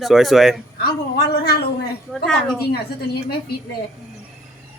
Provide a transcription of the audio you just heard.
สวยสวย เอาผมบอกว่าลด5 โลไง ลด ก็บอก 5 โล จริงๆอ่ะซื้อตัวนี้ไม่ฟิตเลย